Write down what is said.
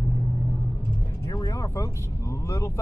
And here we are, folks, Little